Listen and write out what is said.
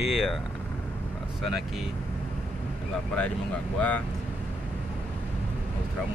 Dia, passando aqui pela praia de Mongaguá, mostrar um